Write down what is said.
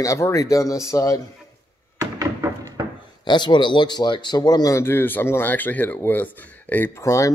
I've already done this side. That's what it looks like. So what I'm going to do is I'm going to actually hit it with a primer.